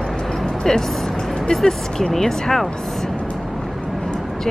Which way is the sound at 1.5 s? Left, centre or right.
Left.